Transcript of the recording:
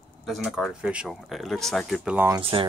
It doesn't look artificial. It looks like it belongs there.